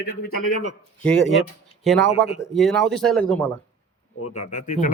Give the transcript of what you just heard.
तुम्ही चालले जा मग. हे हे हे नाव बघ, हे नाव दिसायला का तुम्हाला? ओ दादा, ते.